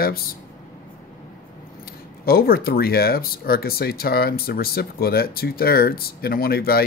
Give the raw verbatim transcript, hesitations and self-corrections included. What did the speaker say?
Over three halves, or I could say times the reciprocal of that, two thirds, and I want to evaluate.